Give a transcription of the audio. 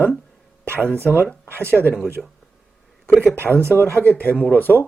반성을 하셔야 되는 거죠. 그렇게 반성을 하게 됨으로써.